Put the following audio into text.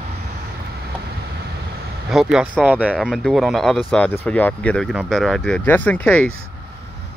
I hope y'all saw that. I'm gonna do it on the other side just for y'all can get a better idea. Just in case.